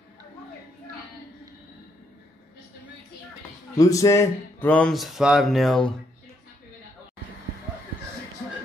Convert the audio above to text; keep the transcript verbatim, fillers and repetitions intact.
Lucy Bronze five nil.